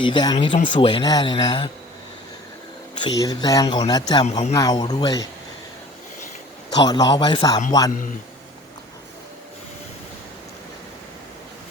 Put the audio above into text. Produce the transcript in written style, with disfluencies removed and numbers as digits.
สีแดงนี่ต้องสวยแน่เลยนะ สีแดงของน้าแจ่มเขาเงาด้วย ถอดล้อไว้3 วัน